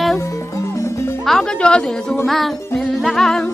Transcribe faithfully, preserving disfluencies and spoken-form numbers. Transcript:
Aga Jose Zuma min la.